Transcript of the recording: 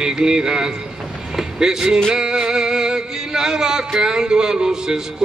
Dignidad. Es un águila bajando a los.